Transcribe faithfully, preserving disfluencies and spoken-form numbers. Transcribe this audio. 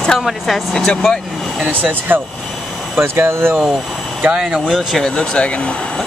Tell them what it says. It's a button and it says help. But it's got a little guy in a wheelchair, it looks like, and